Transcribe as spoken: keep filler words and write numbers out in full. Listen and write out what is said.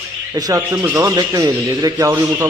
Eşe attığımız zaman beklemeyelim diye. Direkt yavru yumurta.